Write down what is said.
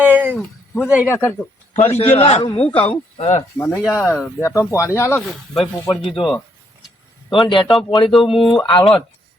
હું જઈ કરતો. ફરી ગયેલા. હારું, હું કહું, હા. મને યાર બેટો પાણી આલો કે. ભાઈ પોપટજી, તો ડેટો પોણી તો હું આલો જ.